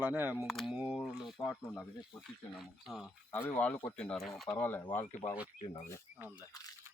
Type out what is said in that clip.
అలానే మూడు తోటలు ఉన్నవి కొట్టించినాము. అవి వాళ్ళు కొట్టిండారు, పర్వాలే, వాళ్ళకి బాగా వచ్చింది అవి. అవునులే.